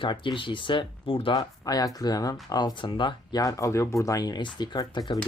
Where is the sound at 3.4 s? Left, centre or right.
Left.